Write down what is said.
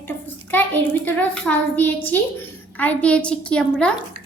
একটা ফুচকা, এর ভিতরে সস দিয়েছি, আর দিয়েছি কি আমরা।